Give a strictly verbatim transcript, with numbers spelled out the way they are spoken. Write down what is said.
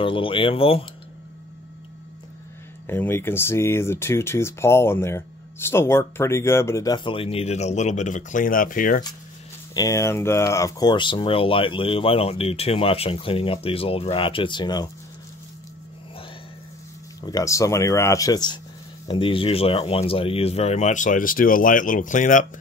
Our little anvil, and we can see the two-tooth pawl in there. Still worked pretty good, but it definitely needed a little bit of a cleanup here. And, uh, of course, some real light lube. I don't do too much on cleaning up these old ratchets, you know. We've got so many ratchets, and these usually aren't ones I use very much, so I just do a light little cleanup.